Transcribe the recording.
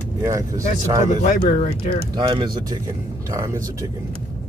Yeah, because that's the public library right there. Time is a ticking. Time is a ticking.